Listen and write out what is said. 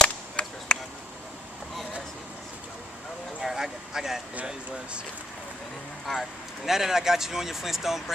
Last person we got. Yeah, that's it. All right, I got it. Yeah, he's last. All right. Now that I got you on your Flintstone.